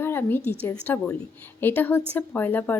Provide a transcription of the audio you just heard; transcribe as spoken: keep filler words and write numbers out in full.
এবার আমি ডিটেলসটা বলি। এটা হচ্ছে পয়লা।